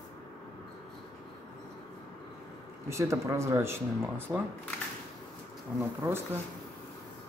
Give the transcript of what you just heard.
То есть это прозрачное масло, оно просто